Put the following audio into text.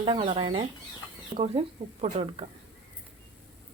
കളറാണേ. കുറച്ച് ഉപ്പിട്ട് കൊടുക്കാം.